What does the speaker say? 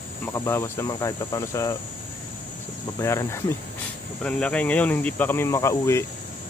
Makabawas naman kahit paano sa babayaran namin. Sobrang laki. Ngayon, hindi pa kami makauwi.